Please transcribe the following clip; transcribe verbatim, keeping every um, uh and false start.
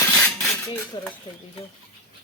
કેવી સરસ થઈ ગઈ જો.